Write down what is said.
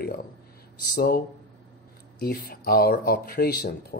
So if our operation point